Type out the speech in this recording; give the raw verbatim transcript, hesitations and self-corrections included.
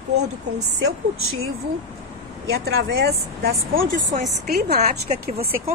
Acordo com o seu cultivo e através das condições climáticas que você